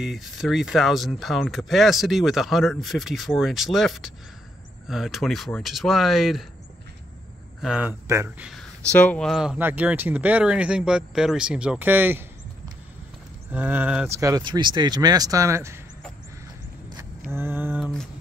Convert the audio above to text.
3,000 pound capacity with 154-inch lift, 24 inches wide, battery. So not guaranteeing the battery or anything, but battery seems okay. It's got a 3-stage mast on it.